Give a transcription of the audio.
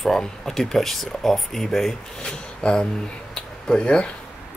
From. I did purchase it off eBay, but yeah.